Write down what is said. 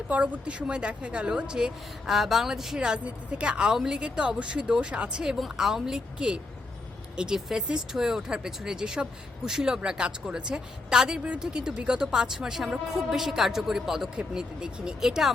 পরবর্তী সময় দেখা গেল যে বাংলাদেশের রাজনীতি থেকে আওয়ামী লীগের তো অবশ্যই দোষ আছে এবং আওয়ামী লীগকে এই যে ফ্যাসিস্ট হয়ে ওঠার পেছনে যেসব কুশীলবরা কাজ করেছে তাদের বিরুদ্ধে কিন্তু বিগত 5 মাসে আমরা খুব বেশি কার্যকরী পদক্ষেপ নিতে দেখিনি। এটা।